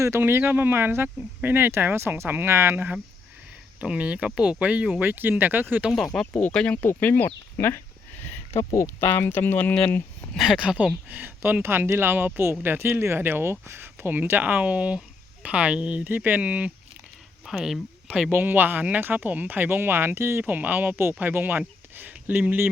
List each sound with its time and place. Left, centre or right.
0.2 s speech: right
3.8 s speech: right
6.1 s speech: centre
6.8 s speech: left
8.7 s speech: left
9.0 s speech: left
10.3 s speech: centre
11.1 s speech: right
11.6 s speech: right; by 16.7 s centre
17.4 s speech: centre
18.3 s speech: right
20.4 s speech: right